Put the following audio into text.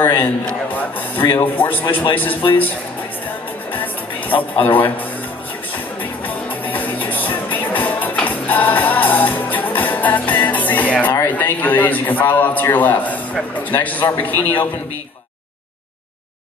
And 304 switch places, please. Oh, other way. All right, thank you, ladies. You can file off to your left. Next is our Bikini Open B.